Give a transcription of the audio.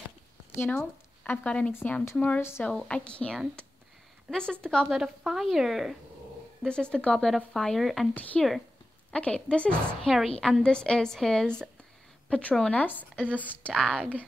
you know, I've got an exam tomorrow, so I can't. This is the Goblet of Fire. This is the Goblet of Fire, and here. Okay, this is Harry, and this is his Patronus, the stag.